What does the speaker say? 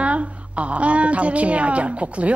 Aa, bu tam tereyağı. Kimyager kokuluyor.